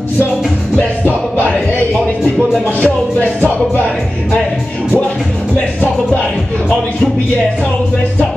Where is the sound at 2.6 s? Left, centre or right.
Left.